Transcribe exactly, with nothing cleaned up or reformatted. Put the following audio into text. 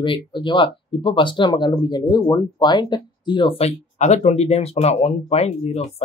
ஓகேவா? இப்போ ஃபஸ்ட்டு நம்ம கண்டுபிடிக்க வேண்டியது one point zero five. அதை டுவெண்ட்டி டைம்ஸ் பண்ணால் one point zero five.